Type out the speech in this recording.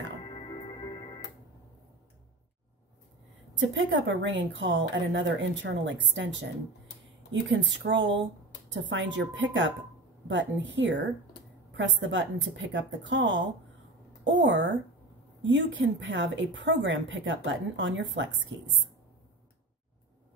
To pick up a ringing call at another internal extension, you can scroll to find your pickup button here, press the button to pick up the call, or you can have a program pickup button on your FlexKeys.